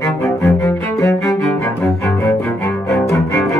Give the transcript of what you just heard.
(no speech)